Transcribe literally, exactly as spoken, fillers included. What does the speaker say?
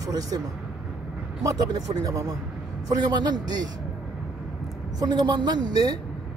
Forestier ma. Kuma ta bene Foningama ma. Foningama nan di. Foningama nan ne.